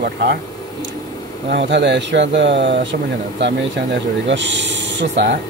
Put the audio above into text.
落差，然后他再选择什么去呢？咱们现在是一个13。